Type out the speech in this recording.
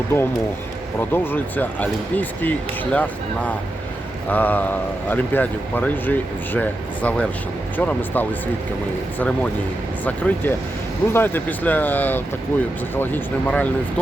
Додому продовжується. Олімпійський шлях на Олімпіаді в Парижі вже завершено. Вчора ми стали свідками церемонії закриття. Ну, знаєте, після такої психологічної, моральної втоми.